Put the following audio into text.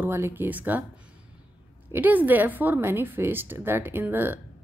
वाले case का। It is therefore manifest that in the